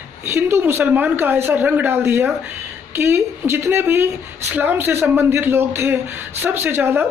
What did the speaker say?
हिंदू मुसलमान का ऐसा रंग डाल दिया कि जितने भी इस्लाम से संबंधित लोग थे सबसे ज़्यादा।